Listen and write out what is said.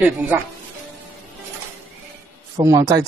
片封上，封完再。